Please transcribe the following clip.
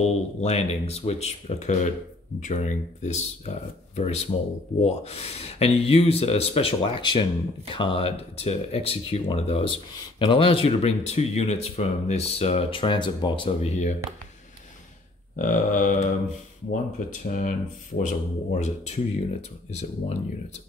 Landings, which occurred during this very small war. And you use a special action card to execute one of those, and allows you to bring 2 units from this transit box over here. One per turn, or is it 2 units? Is it 1 unit?